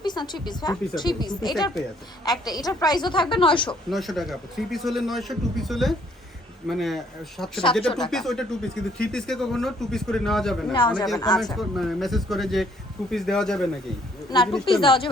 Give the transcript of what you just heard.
Piece না three piece? হ্যাঁ, three piece. এটা একটাই আছে। একটা, এটার প্রাইসও থাকবে 900। 900 টাকা আপু। থ্রি পিস হলে 900, টু পিস হলে মানে 700 টাকা। যেটা টু পিস ওইটা টু পিস, কিন্তু থ্রি পিসকে কখনো টু পিস করে নেওয়া যাবে না। অনেকে নেওয়া যাবে না, কমেন্টস মেসেজ করে যে টু পিস দেওয়া যাবে নাকি? না, টু পিস দেওয়া যাবে।